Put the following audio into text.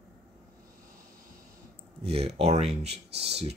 Yeah, orange, citrus.